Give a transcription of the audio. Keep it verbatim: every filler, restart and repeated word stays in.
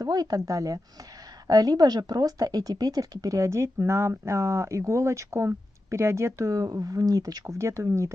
И так далее. Либо же просто эти петельки переодеть на, а, иголочку, переодетую в ниточку, вдетую в ниточку.